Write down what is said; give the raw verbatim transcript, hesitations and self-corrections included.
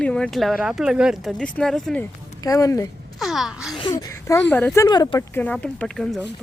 म्हटल्यावर आपलं घर तर दिसणारच नाही. काय म्हणणे? थांब बरं, चल बरं पटकन, आपण पटकन जाऊन.